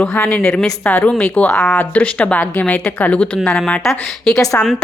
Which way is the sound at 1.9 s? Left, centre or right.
Centre.